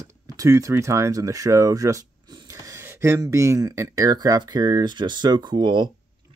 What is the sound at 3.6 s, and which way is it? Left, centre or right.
Speech, right.